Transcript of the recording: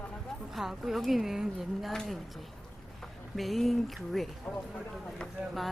가고 여기는 옛날에 이제 메인 교회.